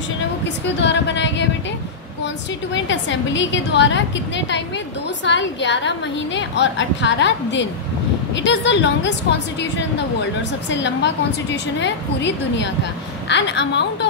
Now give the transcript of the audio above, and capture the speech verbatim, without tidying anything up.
है वो किसके द्वारा बनाया गया बेटे? कॉन्स्टिट्यूएंट असेंबली के द्वारा। कितने टाइम में? दो साल ग्यारह महीने और अठारह दिन। It is the longest constitution in the world और सबसे लंबा कॉन्स्टिट्यूशन है पूरी दुनिया का। And amount of